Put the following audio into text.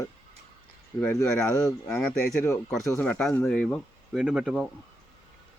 ഒരു പരിധി വരെ അത് അങ്ങനെ തേച്ചിട്ട് കുറച്ച് ദിവസം വെട്ടാൻ നിന്ന് കഴിയുമ്പം വീണ്ടും വെട്ടുമ്പോൾ.